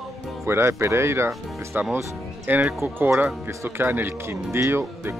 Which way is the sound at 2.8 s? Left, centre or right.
Right.